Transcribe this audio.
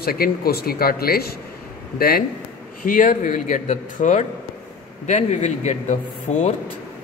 Second costal cartilage. Then here we will get the third, then we will get the fourth.